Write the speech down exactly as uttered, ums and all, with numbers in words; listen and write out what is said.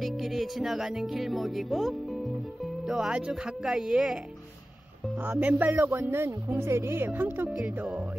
길이 지나가는 길목이고 또 아주 가까이에 맨발로 걷는 공세리 황토길도.